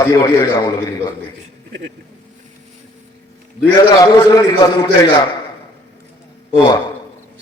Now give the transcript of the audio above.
জাতীয় পার্টি হইলে আমার লোকের নির্বাচন দেখে 2018 সালে নির্বাচন করতে আইলাম। ও।